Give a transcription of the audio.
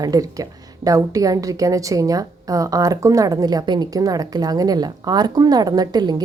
ചെയ്യാണ്ടിരിക്കുക. Doubt ചെയ്യാണ്ടിരിക്കുക എന്ന് വെച്ച് കഴിഞ്ഞാൽ ആർക്കും നടന്നില്ല അപ്പോൾ എനിക്കും നടക്കില്ല, അങ്ങനെയല്ല. ആർക്കും നടന്നിട്ടില്ലെങ്കിൽ.